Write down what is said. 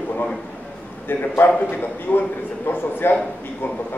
Económico, de reparto equitativo entre el sector social y con total.